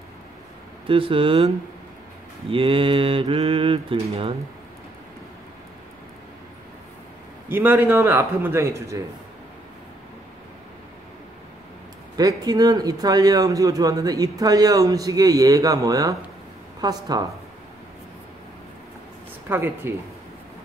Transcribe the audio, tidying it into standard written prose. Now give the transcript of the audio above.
뜻은 예를 들면. 이 말이 나오면 앞에 문장의 주제. 베키는 이탈리아 음식을 좋아하는데 이탈리아 음식의 예가 뭐야? 파스타, 스파게티.